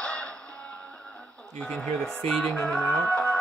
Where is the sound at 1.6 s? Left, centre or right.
Centre.